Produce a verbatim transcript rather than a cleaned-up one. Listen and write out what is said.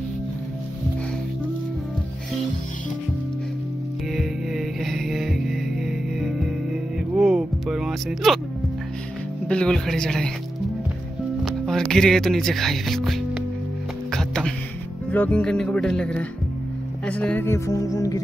ये ये ये ये ये ये ये ये ये ये वो ऊपर वहाँ से बिल्कुल खड़ी चढ़ाई, और गिर गए तो नीचे खाई, बिल्कुल ख़त्म। व्लॉगिंग करने को भी डर लग रहा है, ऐसा लग रहा है कहीं फ़ोन वोन गिर।